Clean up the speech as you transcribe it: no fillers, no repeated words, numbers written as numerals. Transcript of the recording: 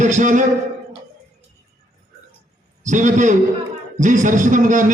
అధ్యక్షురాలు శ్రీమతి జి సరస్వతమ్మ గారిని.